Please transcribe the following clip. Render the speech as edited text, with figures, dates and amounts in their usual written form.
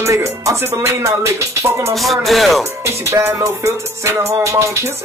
Nigga, I'm sipping lean, not liquor. Fuck on the hard, and she bad, no filter. Send her home, I don't kiss her.